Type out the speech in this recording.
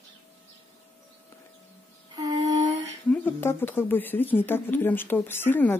Ну, вот так вот, как бы, видите, не так вот прям что сильно.